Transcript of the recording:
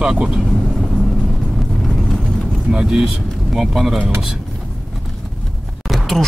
Так вот. Надеюсь, вам понравилось.